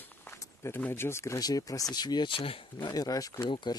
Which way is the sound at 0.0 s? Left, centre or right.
Left.